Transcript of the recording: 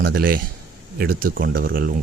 மனதிலே எடுத்துக்கொண்டவர்கள்.